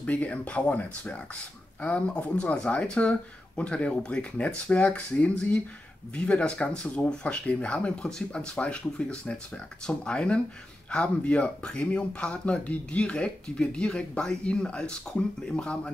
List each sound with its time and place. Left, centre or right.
0.0 s speech: left